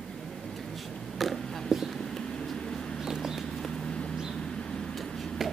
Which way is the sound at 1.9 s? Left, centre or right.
Centre.